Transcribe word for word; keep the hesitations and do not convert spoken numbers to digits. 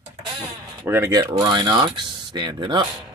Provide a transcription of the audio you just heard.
We're going to get Rhinox standing up.